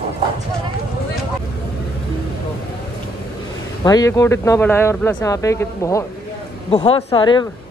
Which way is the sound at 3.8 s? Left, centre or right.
Centre.